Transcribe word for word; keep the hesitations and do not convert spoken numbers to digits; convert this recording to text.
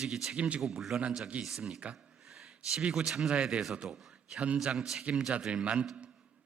책임지고 물러난 적이 있습니까? 십이 구 참사에 대해서도 현장 책임자들만